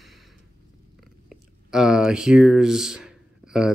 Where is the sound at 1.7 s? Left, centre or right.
Centre.